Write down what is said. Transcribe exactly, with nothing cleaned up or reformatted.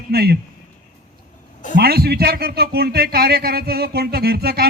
नाहीयेत. माणूस विचार करतो, कोणतंही कार्य करायचं, कोणतं घरचं काम.